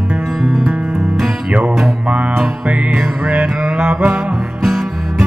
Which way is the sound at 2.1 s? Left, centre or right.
Right.